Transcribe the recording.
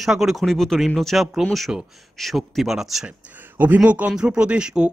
সাগরে ঘনীভূত নিম্নচাপ ক্রমশ শক্তি বাড়াচ্ছে। অভিমুখ অন্ধ্রপ্রদেশ ও